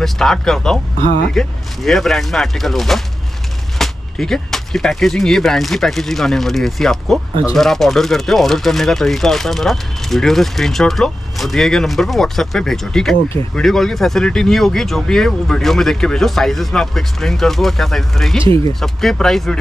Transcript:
मैं स्टार्ट करता हूँ, हाँ। ठीक है। ये ब्रांड में आर्टिकल होगा, ठीक है, कि पैकेजिंग, ये ब्रांड की पैकेजिंग आने वाली है ऐसी आपको। अच्छा। अगर आप ऑर्डर करते हो, ऑर्डर करने का तरीका होता है मेरा, वीडियो से स्क्रीनशॉट लो और दिए गए नंबर पे व्हाट्सएप पे भेजो, ठीक है। Okay. Video call की फैसिलिटी नहीं होगी, जो भी है वो वीडियो में देख के भेजो। साइजेस मैं आपको एक्सप्लेन कर दूंगा क्या साइजेस रहेगी, ठीक है। सबके प्राइस वीडियो।